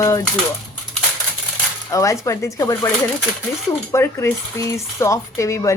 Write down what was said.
જુઓ, અવાજ પરથી જ ખબર પડે છે ને કેટલી super crispy, soft એવી બની.